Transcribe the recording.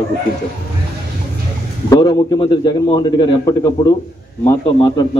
గుర్తించారు. గౌరవ ముఖ్యమంత్రి జగన్మోహన్ రెడ్డి గారు ఎప్పటికప్పుడు మాతో మాట్లాడుతున్నారు.